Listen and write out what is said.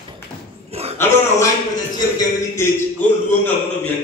Adwaro wach wach achiel kende nikech oluonga mondo mi.